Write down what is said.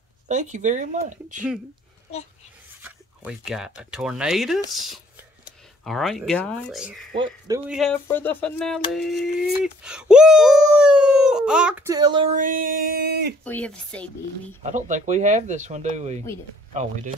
Thank you very much. We've got a Tornadus. All right, guys. What do we have for the finale? Woo! Octillery! We have a say, baby. I don't think we have this one, do we? We do. Oh, we do?